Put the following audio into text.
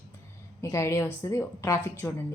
మీకు ఐడియా వస్తుంది. ట్రాఫిక్ చూడండి.